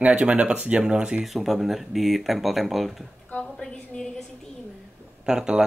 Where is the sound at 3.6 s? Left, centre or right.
Centre.